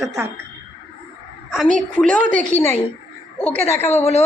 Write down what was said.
থাক, আমি খুলেও দেখি নাই, ওকে দেখাবো বলে।